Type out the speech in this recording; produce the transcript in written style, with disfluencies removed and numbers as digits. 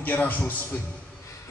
Îngerașul Sfânt.